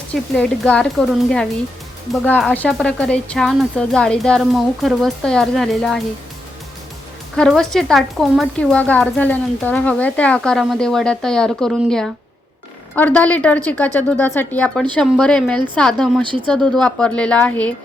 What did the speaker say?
ची प्लेट गार करून घ्यावी. बघा, अशा प्रकारे छान असं जाळीदार मऊ खरवस तयार झालेलं आहे. खरवसचे ताट कोमट किंवा गार झाल्यानंतर हव्या त्या आकारामध्ये वड्या तयार करून घ्या. अर्धा लिटर चिकाच्या दुधासाठी आपण 100 ml साधं म्हशीचं दूध वापरलेलं आहे.